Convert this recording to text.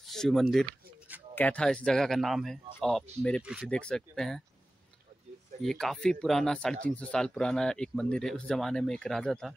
शिव मंदिर कैथा इस जगह का नाम है और आप मेरे पीछे देख सकते हैं। ये काफ़ी पुराना, 350 साल पुराना एक मंदिर है। उस ज़माने में एक राजा था।